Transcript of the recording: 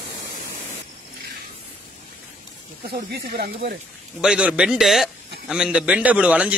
இது ஒரு பெண்டு. நம்ம இந்த பெண்டை இப்படி வளைஞ்சு.